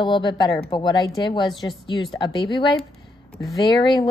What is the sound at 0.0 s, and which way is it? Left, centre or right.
Speech, centre.